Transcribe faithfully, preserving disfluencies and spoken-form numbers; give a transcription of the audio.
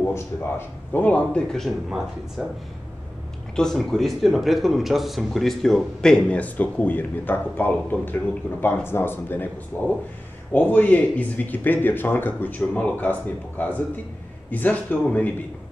Uopšte važno? Ova lambda je, kažem, matrica. To sam koristio, na prethodnom času sam koristio P mesto Q, jer mi je tako palo u tom trenutku na pamet, znao sam da je neko slovo. Ovo je iz Wikipedia članka koji ću vam malo kasnije pokazati. I zašto je ovo meni bitno?